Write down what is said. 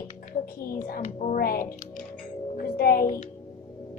Cookies and bread because they.